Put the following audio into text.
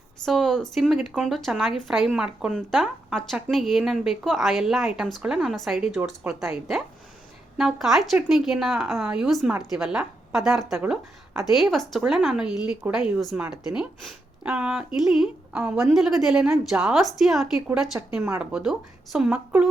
So ಸಿಮ್ಮಿಗೆ ಇಟ್ಕೊಂಡು ಚೆನ್ನಾಗಿ fry ಮಾಡ್ಕೊತ ಆ ಚಟ್ನಿಗೆ ಏನೇನು ಬೇಕು ಆ ಎಲ್ಲ ಐಟಮ್ಸ್ಗಳನ್ನ ನಾನು ಸೈಡಿಗೆ ಜೋಡಿಸ್ಕೊಳ್ತಾ ಇದ್ದೆ. ನಾವು ಕಾಯಿ ಚಟ್ನಿಗೆ ಏನು ಯೂಸ್ ಮಾಡ್ತೀವಲ್ಲ ಪದಾರ್ಥಗಳು, ಅದೇ ವಸ್ತುಗಳನ್ನ ನಾನು ಇಲ್ಲಿ ಕೂಡ ಯೂಸ್ ಮಾಡ್ತೀನಿ. ಇಲ್ಲಿ ಒಂದೆಲಗದ ಎಲೆನ ಜಾಸ್ತಿ ಹಾಕಿ ಕೂಡ ಚಟ್ನಿ ಮಾಡ್ಬೋದು. ಸೊ ಮಕ್ಕಳು.